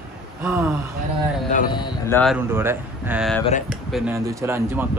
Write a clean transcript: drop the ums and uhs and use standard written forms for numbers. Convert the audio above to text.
എല്ലാവരും ഉണ്ട് ഇവിടെ. ഇവരെ പിന്നെ എന്താ വെച്ചാൽ 5 മക്കൾ.